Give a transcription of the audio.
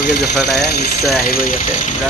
জোখত আহে, নিশ্চয় আহিব ইয়াতে।